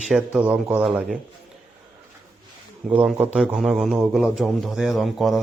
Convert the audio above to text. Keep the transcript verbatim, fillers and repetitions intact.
তো রং করা লাগে, রং করতে হয় ঘন ঘন, ওগুলো জম ধরে রং করা।